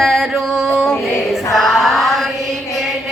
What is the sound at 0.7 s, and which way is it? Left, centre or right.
Female singing, centre.